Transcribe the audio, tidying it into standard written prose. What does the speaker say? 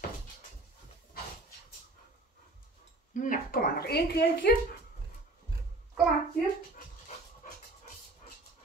Nou, kom maar, nog één keertje. Kom maar, hier.